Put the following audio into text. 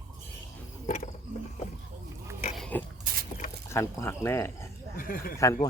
คันกูหักแน่ คันกู